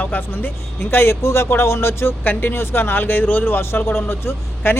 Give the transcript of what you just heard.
అవకాశం ఉంది. ఇంకా ఎక్కువగా కూడా ఉండొచ్చు. కంటిన్యూస్గా 4-5 రోజులు వర్షాలు కూడా ఉండొచ్చు. కానీ